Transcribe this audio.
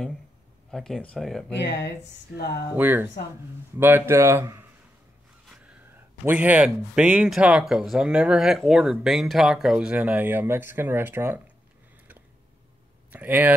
I can't say it. But yeah, it's La weird. Something. But we had bean tacos. I've never ordered bean tacos in a Mexican restaurant. And